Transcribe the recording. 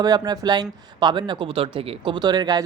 আপনারা ফ্লাইং পাবেন না কবুতর থেকে। কবুতরের গায়ে।